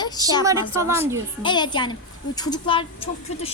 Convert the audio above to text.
Şey yapmaz Şımarık falan diyorsunuz. Evet, yani böyle çocuklar çok kötü.